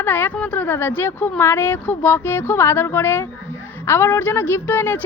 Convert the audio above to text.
দাদা, একমাত্র দাদা যে খুব মারে, খুব বকে, খুব আদর করে, আবার ওর জন্য গিফটও এনেছে।